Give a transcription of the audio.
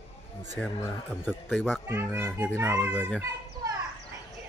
Xem ẩm thực Tây Bắc như thế nào mọi người nhé.